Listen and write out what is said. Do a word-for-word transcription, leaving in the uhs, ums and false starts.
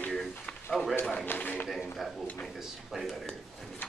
Hear, oh, redlining in the main vein, that will make us play better. And